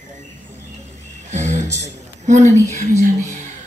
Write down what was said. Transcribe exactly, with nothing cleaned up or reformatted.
আজ মনে নেই, আমি জানি।